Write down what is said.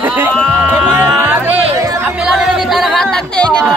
Okay, apila na kita naghatag te.